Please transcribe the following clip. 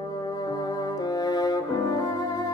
(no speech)